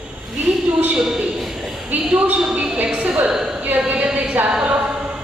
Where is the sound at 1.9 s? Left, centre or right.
Right.